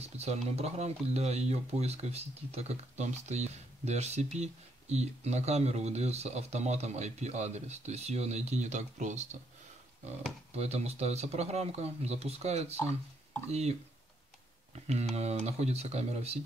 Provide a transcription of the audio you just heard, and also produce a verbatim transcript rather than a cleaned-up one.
Специальную программку для ее поиска в сети, так как там стоит D H C P, и на камеру выдается автоматом I P адрес, то есть ее найти не так просто. Поэтому ставится программка, запускается, и находится камера в сети.